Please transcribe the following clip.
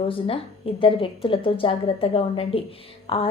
రోజున ఇద్దరు వ్యక్తులతో జాగ్రత్తగా ఉండండి.